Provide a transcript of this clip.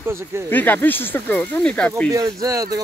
Tu capisci queste cose? Tu mi capisci?